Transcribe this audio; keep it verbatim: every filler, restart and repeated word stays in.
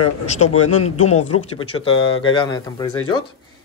Чтобы, ну, думал, вдруг, типа, что-то говяное там произойдет.